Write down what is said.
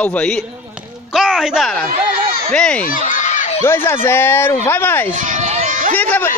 Aí. Corre, Dara! Vem! 2-0, vai mais! Fica!